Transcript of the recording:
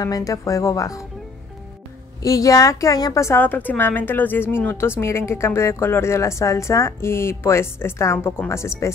A fuego bajo. Y ya que hayan pasado aproximadamente los 10 minutos, miren qué cambio de color dio la salsa y pues está un poco más espesa.